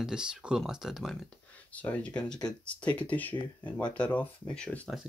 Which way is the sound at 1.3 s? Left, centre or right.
Centre.